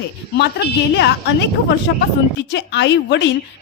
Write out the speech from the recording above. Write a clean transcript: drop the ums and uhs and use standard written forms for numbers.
मात्र गेल्या अनेक वर्षापासून तिचे आई वडील.